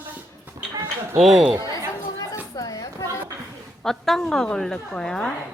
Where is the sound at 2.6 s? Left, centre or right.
Left.